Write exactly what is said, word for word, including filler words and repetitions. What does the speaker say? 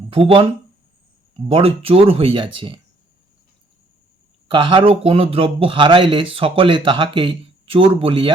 ভুবন বড় চোর হইয়াছে। কাহারও কোনো দ্রব্য হারাইলে সকলে তাহাকেই চোর বলিয়া।